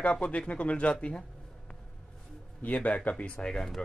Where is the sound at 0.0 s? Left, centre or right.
Left.